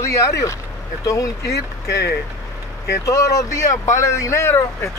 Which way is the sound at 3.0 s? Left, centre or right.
Left.